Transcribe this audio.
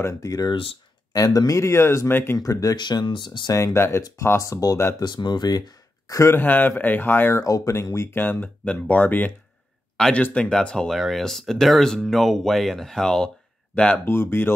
In theaters, and the media is making predictions saying that it's possible that this movie could have a higher opening weekend than Barbie. I just think that's hilarious. There is no way in hell that Blue Beetle